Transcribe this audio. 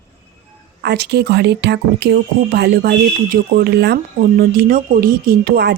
আজকে ঘরের ঠাকুরকেও খুব ভালোভাবে পুজো করলাম, অন্য দিনও করি, কিন্তু আজ।